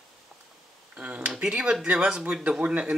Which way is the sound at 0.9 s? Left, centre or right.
Right.